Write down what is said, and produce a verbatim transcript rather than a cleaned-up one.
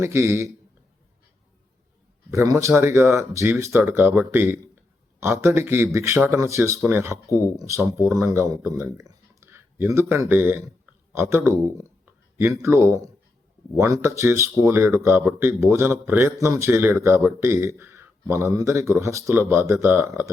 అతనికి బ్రహ్మచారిగా జీవిస్తాడు కాబట్టి అతడికి భిక్షాటన చేసుకునే హక్కు సంపూర్ణంగా ఉంటుందండి. ఎందుకంటే అతడు ఇంట్లో వంట చేసుకోలేడు కాబట్టి, భోజన ప్రయత్నం చేయలేడు కాబట్టి మనందరి గృహస్థుల బాధ్యత అతని.